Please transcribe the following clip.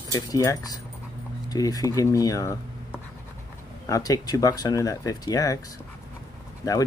50x. Dude, if you give me, I'll take $2 under that 50x. That would